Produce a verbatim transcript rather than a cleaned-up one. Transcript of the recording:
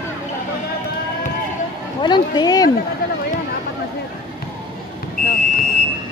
Walang team. Dalawa yan, apat na set. No.